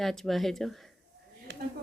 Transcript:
કાચબા હે જો.